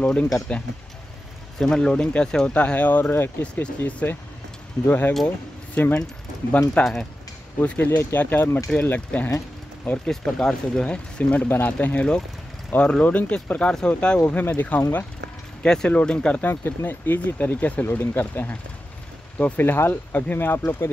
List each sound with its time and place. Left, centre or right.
0.0 s speech: centre
6.8 s speech: centre
7.6 s speech: left
10.0 s speech: centre
11.4 s speech: left; by 16.3 s centre
16.3 s speech: left
19.6 s speech: left